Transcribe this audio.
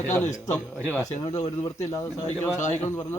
ഇഷ്ടം. പക്ഷേ എന്നോട് ഒരു നിവൃത്തിയില്ലാതെ സഹായിക്കണം എന്ന് പറഞ്ഞു.